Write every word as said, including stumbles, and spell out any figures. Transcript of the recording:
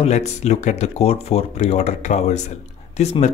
Let's look at the code for preorder traversal. This method